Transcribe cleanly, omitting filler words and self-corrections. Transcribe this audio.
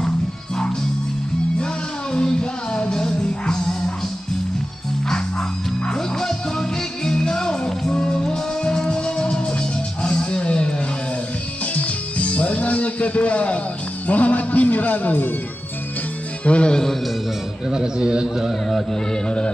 Oke. Penyanyi kedua, Muhammad Kimi Ranu. Terima kasih.